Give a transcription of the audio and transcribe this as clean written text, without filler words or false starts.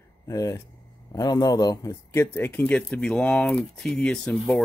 I don't know though. It can get to be long, tedious, and boring.